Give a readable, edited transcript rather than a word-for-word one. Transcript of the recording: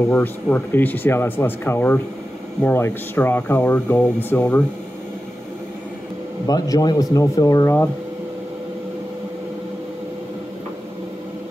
Work piece. You see how that's less colored, more like straw colored, gold and silver. Butt joint with no filler rod.